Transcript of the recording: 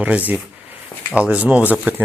Разів. Але знов запитання.